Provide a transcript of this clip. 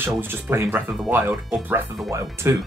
I was just playing Breath of the Wild or Breath of the Wild 2.